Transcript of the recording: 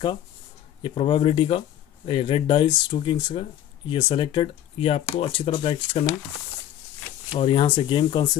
का, ये प्रोबेबिलिटी का, ये red dice to Kings का, ये सेलेक्टेड, ये आपको अच्छी तरह प्रैक्टिस करना है। और यहाँ से गेम।